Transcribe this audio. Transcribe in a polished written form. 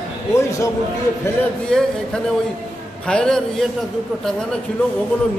ওই সব উঠিয়ে ফেলে দিয়ে এখানে ওই ফায়ারের ইয়েটা দুটো টাঙানো ছিল, ওগুলো।